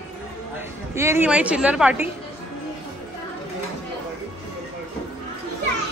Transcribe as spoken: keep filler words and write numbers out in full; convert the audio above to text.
ये रही हमारी चिल्लर पार्टी।